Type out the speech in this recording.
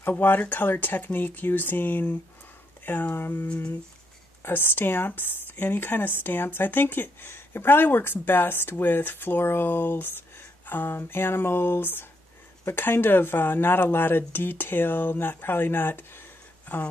A watercolor technique using stamps, any kind of stamps. I think it probably works best with florals, animals, but kind of not a lot of detail, probably not.